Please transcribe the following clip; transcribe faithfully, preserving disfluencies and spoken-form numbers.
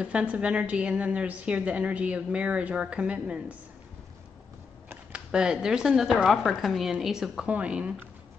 Defensive energy, and then there's here the energy of marriage or commitments. But there's another offer coming in, Ace of Coin.